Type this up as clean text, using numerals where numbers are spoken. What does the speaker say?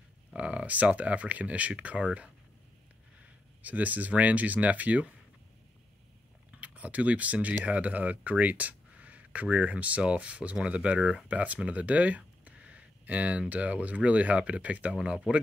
South African issued card. So this is Ranji's nephew. Duleepsinhji had a great career himself, was one of the better batsmen of the day, and was really happy to pick that one up. What a